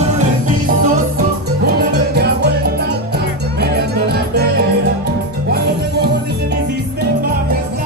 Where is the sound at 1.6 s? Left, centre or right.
Right.